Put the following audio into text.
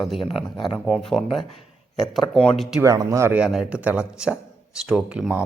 ശ്രദ്ധിക്കേണ്ടതാണ്. കാരണം കോൺഫ്ലോറിന്റെ എത്ര ക്വാണ്ടിറ്റി വേണമെന്ന് അറിയാനായിട്ട് തിളച്ച സ്റ്റോക്കിൽ മാത്രം.